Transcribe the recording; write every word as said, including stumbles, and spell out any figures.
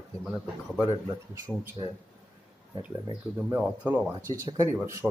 મને તો ખબર જ નથી શું છે. એટલે મેં કીધું, મેં ઓથેલો વાંચી છે ખરી વર્ષો.